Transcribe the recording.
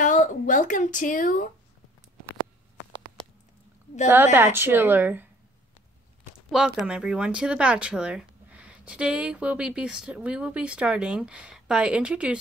Welcome to The Bachelor. Welcome everyone to The Bachelor. Today we will be starting by introducing.